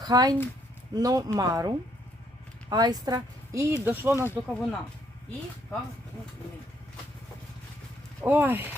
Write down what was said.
Хайномару, айстра. І дійшло нас до кавуна. І кавуни. Ой.